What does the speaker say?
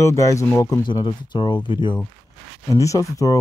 Hello guys, and welcome to another tutorial video. In this short tutorial,